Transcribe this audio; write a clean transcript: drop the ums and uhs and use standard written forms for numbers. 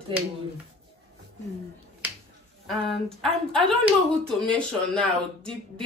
Tell you. And I don't know who to mention now. The